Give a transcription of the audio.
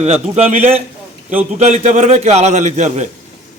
দুটা মিলে কেউ দুটা নিতে পারবে, কেউ আলাদা নিতে পারবে।